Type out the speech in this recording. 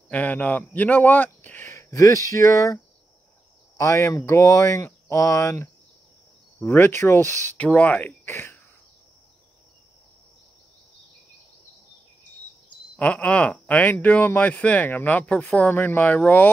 And you know what? This year, I am going on ritual strike. I ain't doing my thing. I'm not performing my role.